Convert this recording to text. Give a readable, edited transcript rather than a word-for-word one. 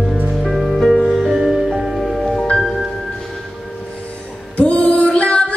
Por la